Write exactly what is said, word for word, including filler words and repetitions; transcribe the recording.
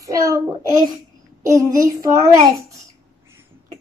Snow is in the forest.